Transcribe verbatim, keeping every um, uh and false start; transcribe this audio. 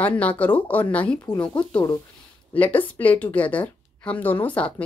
ना करो और ना ही फूलों को तोड़ो। Let us play together, हम दोनों साथ में।